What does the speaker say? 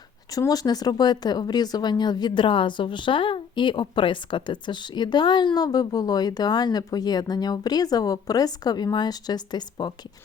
Чому ж не зробити обрізування відразу вже і оприскати? Це ж ідеально би було, ідеальне поєднання. Обрізав, оприскав і маєш чистий спокій.